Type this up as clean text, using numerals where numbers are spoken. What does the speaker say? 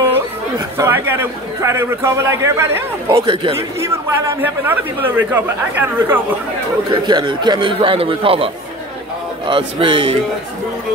So I got to try to recover like everybody else. Okay, Kenny. Even while I'm helping other people to recover, I got to recover. Okay, Kenny. Kenny's trying to recover. That's me.